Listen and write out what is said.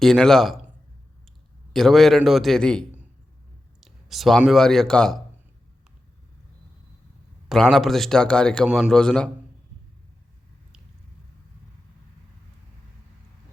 ఈ నెల 22వ తేదీ స్వామివారి యొక్క ప్రాణప్రతిష్ఠా కార్యక్రమం రోజున.